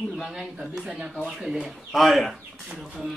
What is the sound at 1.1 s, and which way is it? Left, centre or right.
Speech, centre.